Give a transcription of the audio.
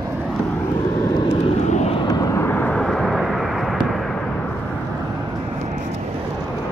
(no speech)